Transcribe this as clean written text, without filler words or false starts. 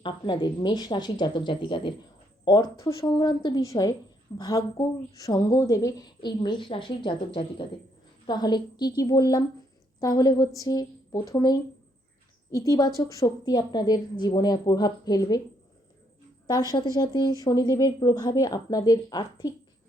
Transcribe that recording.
আপনাদের মেষ রাশির জাতক জাতিকাদের অর্থ সংক্রান্ত বিষয়ে ভাগ্য সঙ্গও দেবে এই মেষ রাশির জাতক জাতিকাদের। তাহলে কি কি বললাম? তাহলে হচ্ছে প্রথমেই ইতিবাচক শক্তি আপনাদের জীবনে প্রভাব ফেলবে। তার সাথে সাথে শনিদেবের প্রভাবে আপনাদের আর্থিক